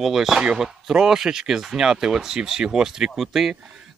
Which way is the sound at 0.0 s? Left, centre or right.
Centre.